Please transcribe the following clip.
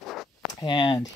And